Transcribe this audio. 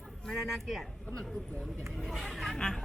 ไม่ได้น่าเกลียด ก็มันตุกเลยมันจะ อ่ะ